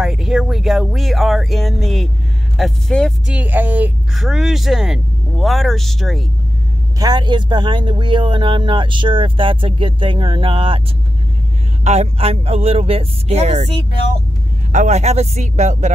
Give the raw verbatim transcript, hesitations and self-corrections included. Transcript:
Right, here we go. We are in the uh, fifty-eight cruising Water Street. Kat is behind the wheel, and I'm not sure if that's a good thing or not. I'm, I'm a little bit scared. You have a seatbelt. Oh, I have a seatbelt, but